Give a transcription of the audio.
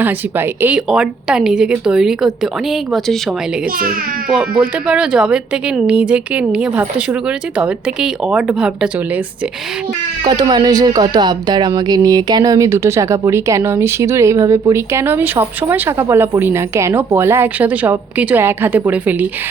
হাসি পায়। এই অডটা নিজেকে তৈরি করতে অনেক বছর সময় লেগেছে। বলতে পারো যবের থেকে নিজেকে নিয়ে ভাবতে শুরু করেছি তবে থেকে এই অড ভাবটা চলে এসছে। কত মানুষের কত আবদার আমাকে নিয়ে, কেন আমি দুটো শাখা পরি, কেন আমি সিঁদুর এইভাবে পরি, কেন আমি সবসময় শাখা পলা পরি না, কেন পলা একসাথে সব কিছু এক হাতে পরে ফেলি।